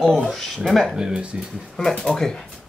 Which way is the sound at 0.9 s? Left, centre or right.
Centre.